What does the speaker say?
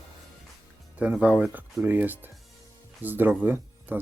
Ten wałek, który jest zdrowy, ta